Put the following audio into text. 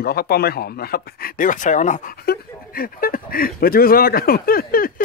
ก็ผักป้อมใบหอมนะครับ เดี๋ยวก็ใส่เอาเนาะ มาจู้ซะแล้วกัน